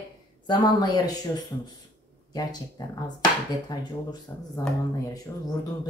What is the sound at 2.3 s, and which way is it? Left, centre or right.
Speech, centre.